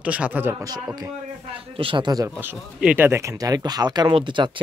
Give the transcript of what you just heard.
তো 7500। ওকে, তো 7500। এটা দেখেন, যারা একটু হালকার মধ্যে চাচ্ছে।